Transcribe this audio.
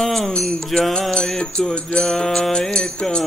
जाए तो जाए।